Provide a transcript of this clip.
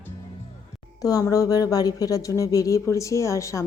তো আমরা এবার বাড়ি ফেরার জন্য বেরিয়ে পড়েছি। আর সামনে।